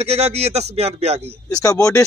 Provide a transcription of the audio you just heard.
सकेगा कि ये 10 ब्यांत पे आ गई है। इसका बॉडी।